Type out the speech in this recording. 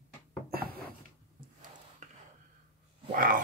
Wow.